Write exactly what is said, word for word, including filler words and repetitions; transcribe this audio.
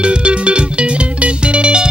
(no speech)